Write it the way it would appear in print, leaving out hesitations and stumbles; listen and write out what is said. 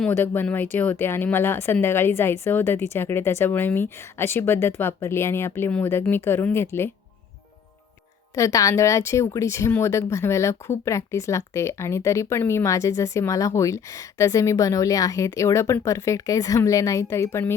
मोदक बनवायचे होते आणि मला संध्याकाळी जायचं होतं तिच्याकडे, त्याच्यामुळे मी अशी पद्धत वापरली आणि आपले मोदक मी करून घेतले. तर तांदळाचे उकडीचे मोदक बनवायला खूप प्रॅक्टिस लागते आणि तरी पण मी माझे जसे मला होईल तसे मी बनवले आहेत. एवढं पण परफेक्ट काही जमले नाही, तरी पण मी.